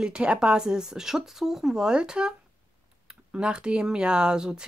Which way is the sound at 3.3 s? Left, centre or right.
Centre.